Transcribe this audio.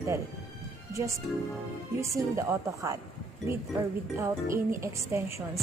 Just using the AutoCAD with or without any extensions.